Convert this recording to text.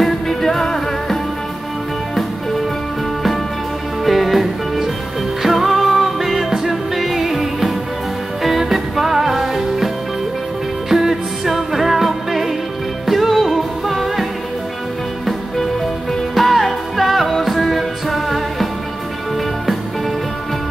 Can be done. It's coming to me, and if I could somehow make you mine 1,000 times.